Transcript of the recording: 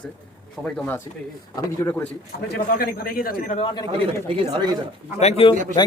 সবাই তো আমরা আছি। আমি ভিডিওটা করেছি। আপনি যেভাবে অর্গানিক ভাবে এগিয়ে যাচ্ছেন, এভাবে অর্গানিক এগিয়ে যান, এগিয়ে যান, আরো এগিয়ে যান। Thank you.